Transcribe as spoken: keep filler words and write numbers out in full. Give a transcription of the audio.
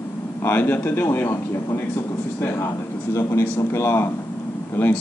Ah, ele até deu um erro aqui, a conexão que eu fiz está errada, que eu fiz a conexão pela, pela.